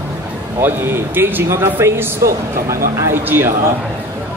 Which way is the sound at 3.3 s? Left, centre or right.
Right.